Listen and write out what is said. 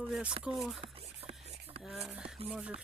Обов'язково, може.